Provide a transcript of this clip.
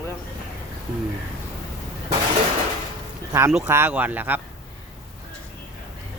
ถามลูกค้าก่อนแหละครับ